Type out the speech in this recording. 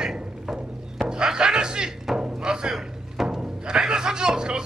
高梨正頼、ただいま参上。